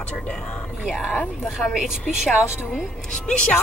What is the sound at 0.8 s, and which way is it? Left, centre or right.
Speech, centre.